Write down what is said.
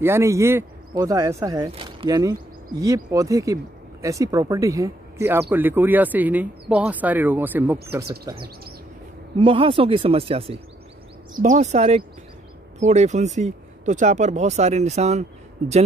यानी ये पौधा ऐसा है, यानी ये पौधे की ऐसी प्रॉपर्टी है कि आपको लिकोरिया से ही नहीं बहुत सारे रोगों से मुक्त कर सकता है। मुहासों की समस्या से बहुत सारे फोड़े फुंसी, त्वचा पर बहुत सारे निशान, जलने।